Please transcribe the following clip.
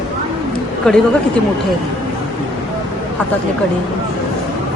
कडे बघा किती मोठे आहेत हातातले कडे.